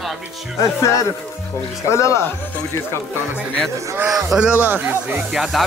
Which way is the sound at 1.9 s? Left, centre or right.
Left.